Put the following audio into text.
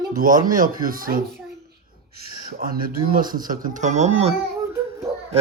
Duvar mı yapıyorsun? Şu anne duymasın sakın, tamam mı?